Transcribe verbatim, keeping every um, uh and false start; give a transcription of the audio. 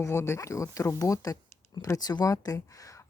Проводить от робота, працювати.